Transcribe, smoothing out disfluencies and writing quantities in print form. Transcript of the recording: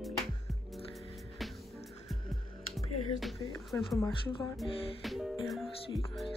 But yeah, here's the fit. I'm gonna put my shoes on and I'm gonna see you guys.